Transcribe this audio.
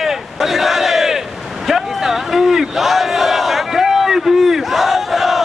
Jai Bhim! Jai Bhim!